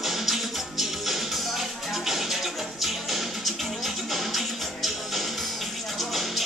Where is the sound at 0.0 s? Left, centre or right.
Centre.